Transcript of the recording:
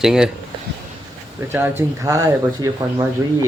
Charging થાય પછી એ ફોનમાં જોઈએ.